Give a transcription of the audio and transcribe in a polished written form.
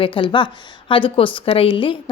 ಬೇಕಲ್ವಾ, ಅದಕ್ಕೋಸ್ಕರ ಇಲ್ಲಿ.